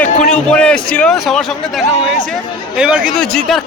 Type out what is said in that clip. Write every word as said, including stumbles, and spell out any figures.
এক্ষুনি উপরে এসেছিল, সবার সঙ্গে দেখা হয়েছে। এবার কিন্তু জিতার।